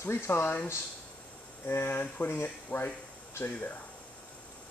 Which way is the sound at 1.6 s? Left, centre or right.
Left.